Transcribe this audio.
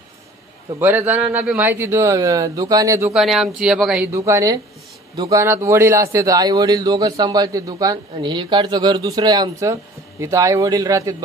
तर बऱ्याच जणांना बी माहिती दुकाने आमची. हे बघा, ही दुकान आहे. दुकानात वडील असते, तर आई वडील दोघंच सांभाळते दुकान. आणि हे इकडचं घर दुसरं आहे आमचं, इथं आई वडील राहतात.